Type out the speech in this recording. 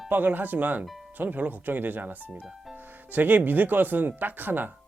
압박을 하지만 저는 별로 걱정이 되지 않았습니다. 제게 믿을 것은 딱 하나.